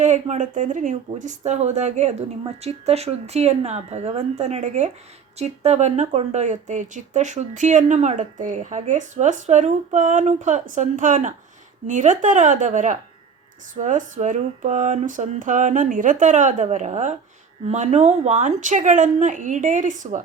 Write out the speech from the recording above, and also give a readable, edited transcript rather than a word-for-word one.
ಹೇಗೆ ಮಾಡುತ್ತೆ ಅಂದರೆ, ನೀವು ಪೂಜಿಸ್ತಾ ಹೋದಾಗೆ ಅದು ನಿಮ್ಮ ಚಿತ್ತಶುದ್ಧಿಯನ್ನು, ಭಗವಂತನೆಡೆಗೆ ಚಿತ್ತವನ್ನು ಕೊಂಡೊಯ್ಯುತ್ತೆ, ಚಿತ್ತಶುದ್ಧಿಯನ್ನು ಮಾಡುತ್ತೆ. ಹಾಗೆ ಸ್ವಸ್ವರೂಪಾನುಸಂಧಾನ ನಿರತರಾದವರ, ಸ್ವಸ್ವರೂಪಾನುಸಂಧಾನ ನಿರತರಾದವರ ಮನೋವಾಂಛೆಗಳನ್ನು ಈಡೇರಿಸುವ.